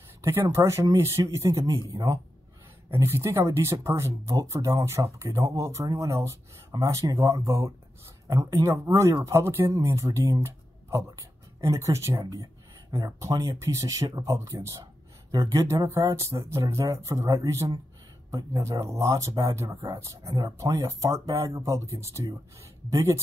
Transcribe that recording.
Take an impression of me, see what you think of me, you know? And if you think I'm a decent person, vote for Donald Trump, okay? Don't vote for anyone else. I'm asking you to go out and vote. And, you know, really, a Republican means redeemed public into Christianity. And there are plenty of piece of shit Republicans. There are good Democrats that are there for the right reason, but, you know, there are lots of bad Democrats. And there are plenty of fart bag Republicans, too. Bigots.